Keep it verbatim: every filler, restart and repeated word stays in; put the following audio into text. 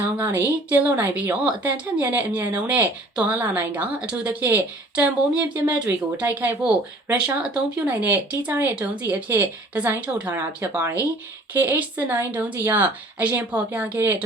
င်းကနေပစ်လွှတ်နိုင်ပြီးတော့အသံထက်မြန်တဲ့အမြန်နှုန်းနဲ့သွားလာနိုင်ကအထူးသဖြင့်တန်ဖိုးမြင့်ပစ်မှတ်တွေကိုတိုက်ခိုက်ဖို့ရုရှားအသုံးပြုနိုင်တဲ့တိကျတဲ့ဒုံးကျည်အဖြစ်ဒီဇိုင်းထုတ်ထားတာဖြစ်ပါတယ်။ K H ဆယ့်ကိုးဒုံးကျည်ကအရင်ဖော်ပြခဲ့တဲ့